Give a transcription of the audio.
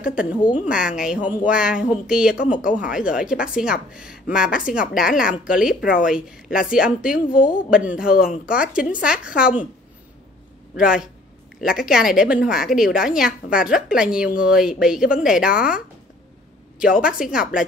Cái tình huống mà ngày hôm qua, hôm kia có một câu hỏi gửi cho bác sĩ Ngọc mà bác sĩ Ngọc đã làm clip rồi, là siêu âm tuyến vú bình thường có chính xác không? Rồi, là cái ca này để minh họa cái điều đó nha. Và rất là nhiều người bị cái vấn đề đó. Chỗ bác sĩ Ngọc là